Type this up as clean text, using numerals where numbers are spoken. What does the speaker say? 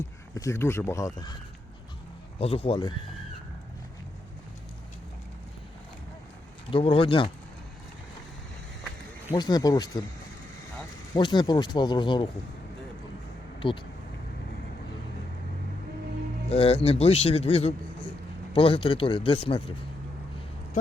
Яких дуже багато. А зухвалі. Доброго дня. Можете не порушити? Можете не порушити правила дорожнього руху? Де я порушив? Тут. Не ближче від виїзду прилеглої території, 10 метрів.